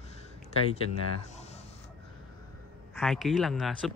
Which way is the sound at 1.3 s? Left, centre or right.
Left.